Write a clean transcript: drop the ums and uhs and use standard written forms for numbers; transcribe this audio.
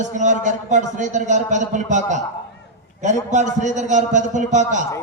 చేసుకున్న వారు గరికపాటి శ్రీధర్ గారు పెదపులిపాక. గరికపాటి శ్రీధర్ గారు పెదపులిపాక.